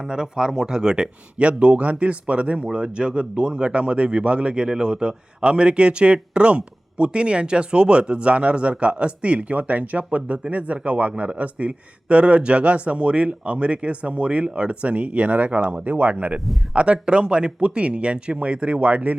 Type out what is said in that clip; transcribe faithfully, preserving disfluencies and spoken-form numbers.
मानणारा फार मोठा गट आहे. या दोघांतील स्पर्धेमुळं जग दोन गटामध्ये विभागलं गेलेलं होतं. अमेरिकेचे ट्रम्प पुतीन यांच्यासोबत जाणार जर का असतील किंवा त्यांच्या पद्धतीने जर का वागणार असतील तर जगासमोरील, अमेरिकेसमोरील अडचणी येणाऱ्या काळामध्ये वाढणार आहेत. आता ट्रम्प आणि पुतीन यांची मैत्री वाढलेली.